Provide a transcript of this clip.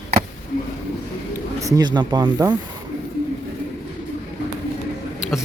Сніжна панда.